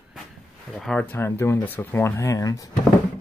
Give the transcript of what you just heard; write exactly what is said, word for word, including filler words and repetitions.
I have a hard time doing this with one hand.